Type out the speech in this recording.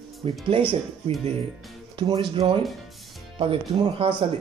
Replace it with the tumor is growing, but the tumor has a